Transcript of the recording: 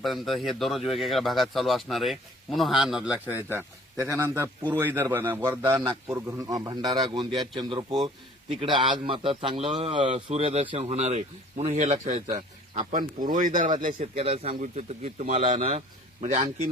पर्यंत हे दररोज वेगवेगळ्या भागात चालू असणार आहे, म्हणून हा अंदाज लक्षात घ्यायचा. त्याच्यानंतर पूर्व विदर्भ, वर्धा, नागपूर, भंडारा, गोंदिया, चंद्रपूर तिकडे आज मात्र चांगलं सूर्यदर्शन होणार आहे, म्हणून हे लक्षात घ्यायचं. आपण पूर्व विदर्भातल्या शेतकऱ्याला सांगू इच्छितो की तुम्हाला ना म्हणजे आणखी.